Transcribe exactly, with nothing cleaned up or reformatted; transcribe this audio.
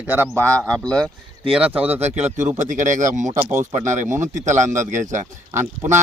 करा बा आपलं तेरा चौदा तारखेला तिरुपतीकडे एकदा मोठा पाऊस पडणार आहे, म्हणून तिथला अंदाज घ्यायचा आणि पुन्हा.